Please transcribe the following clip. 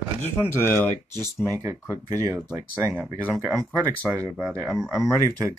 I just wanted to like just make a quick video like saying that because I'm quite excited about it. I'm ready to